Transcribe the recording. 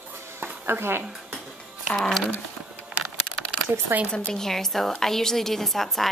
Okay, to explain something here. So I usually do this outside.